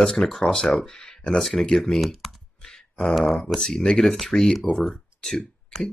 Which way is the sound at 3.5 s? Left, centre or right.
Centre.